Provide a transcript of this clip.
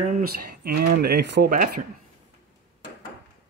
Rooms and a full bathroom.